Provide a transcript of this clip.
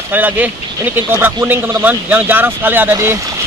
Sekali lagi, ini king cobra kuning teman-teman, yang jarang sekali ada di